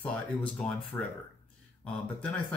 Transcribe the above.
Thought it was gone forever. But then I